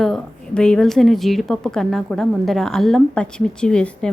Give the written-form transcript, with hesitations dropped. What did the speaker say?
వేయవలసిన జీడిపప్పు కన్నా కూడా ముందర అల్లం పచ్చిమిర్చి వేస్తే.